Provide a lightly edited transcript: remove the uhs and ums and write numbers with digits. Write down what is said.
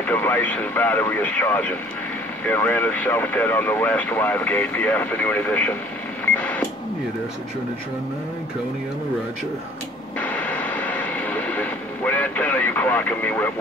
Device and battery is charging. It ran itself dead on the last live gate, the afternoon edition. Yeah, that's a Trinitron 9, Coney Island, Roger. What antenna are you clocking me with?